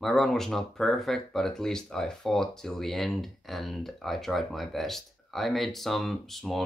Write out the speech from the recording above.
My run was not perfect, but at least I fought till the end and I tried my best. I made some small